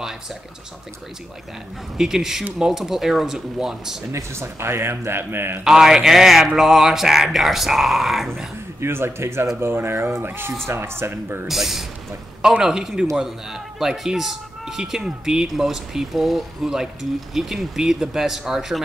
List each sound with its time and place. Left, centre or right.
2.0 s speech: centre
4.1 s a man's voice: right
5.6 s speech: centre
8.8 s a man's voice: right
11.4 s speech: centre